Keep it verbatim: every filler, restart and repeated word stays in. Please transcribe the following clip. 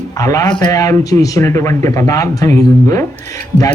అలా తయారు చేసినటువంటి పదార్థం ఏదుందో దాన్ని.